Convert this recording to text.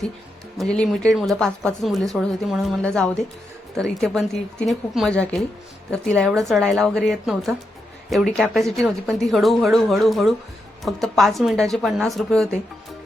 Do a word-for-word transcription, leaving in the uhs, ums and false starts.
म्हणजे लिमिटेड मुलं, पाच पाचच मुले सोडत होती, म्हणून म्हणलं जाऊ दे. तर इथे पण ती तिने खूप मजा केली. तर तिला एवढं चढायला वगैरे येत नव्हतं, एवढी कॅपॅसिटी नव्हती, पण ती हळूहळू हळूहळू, फक्त पाच मिनिटाचे पन्नास रुपये होते.